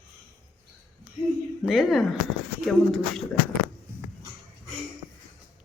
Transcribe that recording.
দেখেছো কেমন দুষ্ট দেখো।